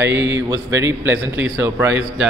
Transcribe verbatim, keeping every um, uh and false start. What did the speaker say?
I was very pleasantly surprised.